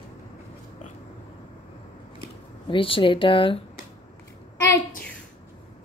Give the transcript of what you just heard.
Which letter? H.